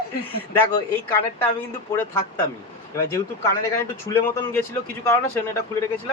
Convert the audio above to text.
দেখো এই কানেরটা আমি কিন্তু পরে থাকতামই, এবার যেহেতু কানের এখানে একটু ছুলে মতন গেছিলো কিছু কারণে, সেজন্য এটা খুলে রেখেছিলাম।